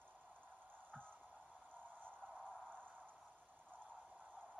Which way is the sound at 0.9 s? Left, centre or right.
Centre.